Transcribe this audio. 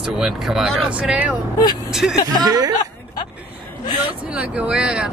To win. Come on, No lo guys. Creo. Yo soy la que voy a ganar.